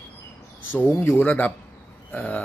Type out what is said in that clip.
สูงอยู่ระดับ